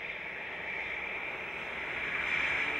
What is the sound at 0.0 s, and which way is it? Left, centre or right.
Vehicle, centre.